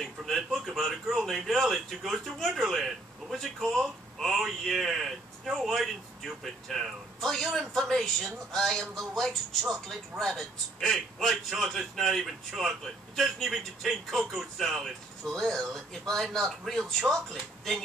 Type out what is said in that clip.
From that book about a girl named Alice who goes to Wonderland. What was it called? Oh yeah, Snow White and Stupid Town. For your information, I am the White Chocolate Rabbit. Hey, white chocolate's not even chocolate. It doesn't even contain cocoa solids. Well, if I'm not real chocolate, then